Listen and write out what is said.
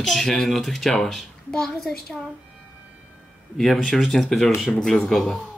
Dzisiaj, no ty chciałaś. Bardzo chciałam. I ja bym się w życiu nie spodziewał, że się w ogóle zgodzę.